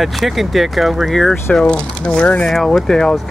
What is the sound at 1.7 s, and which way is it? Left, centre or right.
Speech, left.